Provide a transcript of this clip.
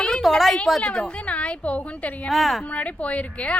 தொடாய் பார்த்துட்டோம். வந்து நாய் போகும்னு தெரியும், எனக்கு முன்னாடி போயிருக்கு.